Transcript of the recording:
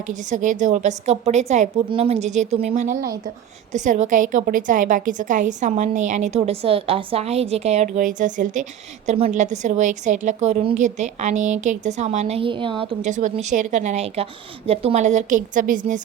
बाकीचे सगळे जवळपास कपडेच आहे पूर्ण, म्हणजे जे तुम्ही म्हणाल ना इथं तर सर्व काही कपडेच आहे, बाकीचं काही सामान नाही. आणि थोडंसं असं आहे जे काही अडगळीचं असेल ते, तर म्हटलं तर सर्व एक साईडला करून घेते. आणि केकचं सामानही तुमच्यासोबत मी शेअर करणार आहे का. जर तुम्हाला जर केकचा बिझनेस.